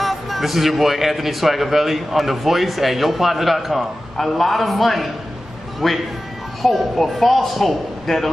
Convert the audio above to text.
This is your boy Anthony Swagarvelli on The Voice at yopartner.com. A lot of money with hope or false hope that a